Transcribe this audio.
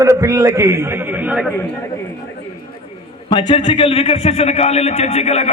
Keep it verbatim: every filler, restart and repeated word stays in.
పిల్లలకి. మా చర్చికి వెళ్ళి వికర్షణ కాలేజీలో చర్చికి.